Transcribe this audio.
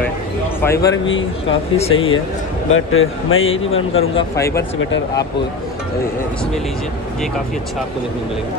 Fibre भी काफ़ी सही है, बट मैं यही रिकमेंड करूँगा फाइबर से बेटर आप इसमें लीजिए, ये काफ़ी अच्छा आपको देखने को मिलेगा।